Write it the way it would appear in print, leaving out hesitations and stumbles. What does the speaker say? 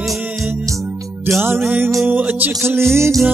ဒါတွေကိုအချစ်ကလေးနာ။